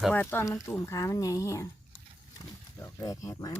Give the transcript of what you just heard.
เพราะว่าตอนมันตูมขามันใหญ่แฮง ดอกแรกแหกมัน